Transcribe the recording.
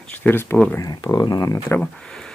4,5. Половину нам не треба.